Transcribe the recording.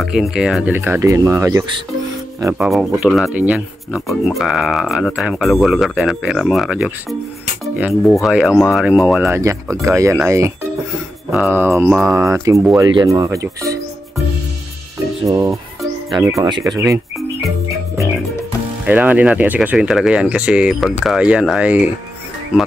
Akin, kaya delikado yan mga kajoks. Papaputol natin yan na pag makalugar-lugar tayo ng pera mga kajoks. Yan, buhay ang maaaring mawala dyan pagka yan ay matimbual dyan mga kajoks. So dami pang asikasuhin. Yan. Kailangan din natin asikasuhin talaga yan kasi pagka yan ay